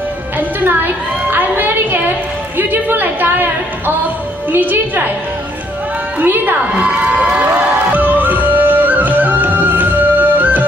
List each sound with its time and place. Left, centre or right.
0.4 s music: right
1.3 s a sound: right
4.5 s a woman's voice: right
6.1 s a woman's voice: right
6.8 s cheering: right
7.9 s music: right